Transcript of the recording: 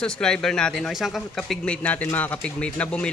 Subscriber natin, o isang kapigmate natin mga kapigmate na bumili.